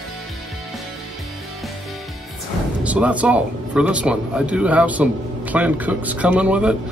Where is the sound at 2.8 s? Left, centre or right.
Centre.